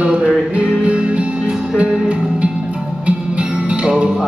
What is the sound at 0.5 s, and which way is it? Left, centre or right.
Music, right.